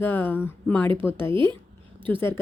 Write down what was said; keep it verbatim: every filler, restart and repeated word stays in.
మాడిపోతాయి. చూసారు.